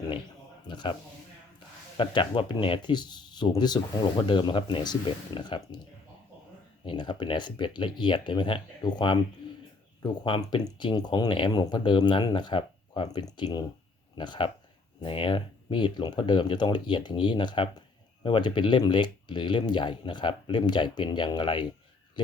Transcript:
นี่นะครับ ก็จัดว่าเป็นแหนที่สูงที่สุดของหลวงพ่อเดิมนะครับแหน11นะครับ นี่นะครับเป็นแหน11ละเอียดเลยไหมฮะดูความเป็นจริงของแหนมหลวงพ่อเดิมนั้นนะครับ ความเป็นจริงนะครับแหนมีดหลวงพ่อเดิมจะต้องละเอียดอย่างนี้นะครับ ไม่ว่าจะเป็นเล่มเล็กหรือเล่มใหญ่นะครับ เล่มใหญ่เป็นอย่างไร